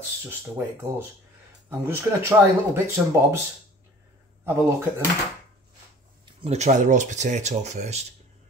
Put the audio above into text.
That's just the way it goes. I'm just going to try little bits and bobs. Have a look at them. I'm going to try the roast potato first.